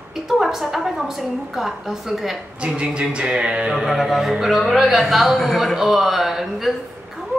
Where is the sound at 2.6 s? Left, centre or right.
Right.